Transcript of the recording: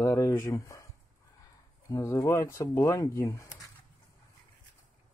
Зарежем. Называется блондин.